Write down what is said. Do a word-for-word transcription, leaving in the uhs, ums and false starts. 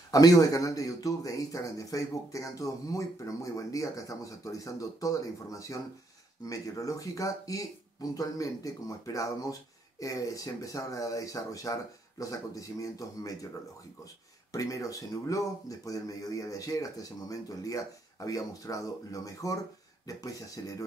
Amigos del canal de YouTube, de Instagram, de Facebook, tengan todos muy pero muy buen día. Acá estamos actualizando toda la información meteorológica y puntualmente, como esperábamos, eh, se empezaron a desarrollar los acontecimientos meteorológicos. Primero se nubló, después del mediodía de ayer, hasta ese momento el día había mostrado lo mejor, después se aceleró.